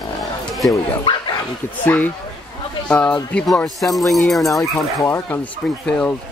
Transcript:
There we go. You can see people are assembling here in Alley Pond Park on the Springfield